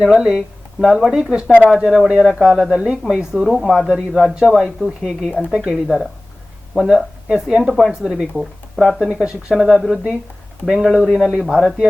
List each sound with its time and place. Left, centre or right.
0.0 s speech: centre
3.6 s speech: centre
5.4 s speech: centre
6.7 s speech: centre